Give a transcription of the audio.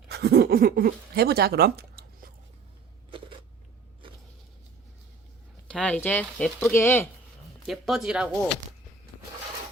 해보자 그럼. 자, 이제 예쁘게 예뻐지라고.